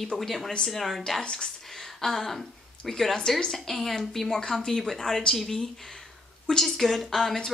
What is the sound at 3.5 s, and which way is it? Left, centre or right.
Speech, centre.